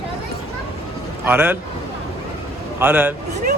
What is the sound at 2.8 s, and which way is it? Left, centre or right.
Speech, centre.